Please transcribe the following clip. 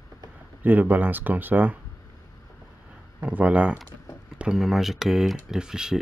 Je le balance comme ça. Voilà. Premièrement, j'ai créé le fichier.